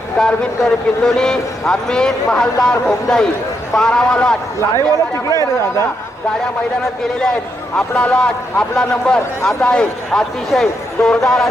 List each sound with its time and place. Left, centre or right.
0.2 s speech: centre
4.7 s speech: left
7.8 s speech: centre